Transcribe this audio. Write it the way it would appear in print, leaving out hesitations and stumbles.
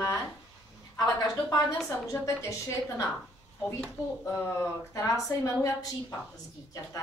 Ale každopádně se můžete těšit na povídku, která se jmenuje Případ s dítětem.